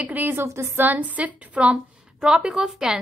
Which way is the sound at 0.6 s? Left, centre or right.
Right.